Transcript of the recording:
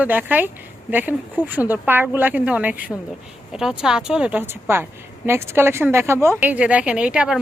দেখাই, দেখেন খুব সুন্দর, পাড়গুলা কিন্তু অনেক সুন্দর। এটা হচ্ছে আঁচল, এটা হচ্ছে পাড়। নেক্সট কালেকশন দেখাবো। এই যে দেখেন, এইটা আবার।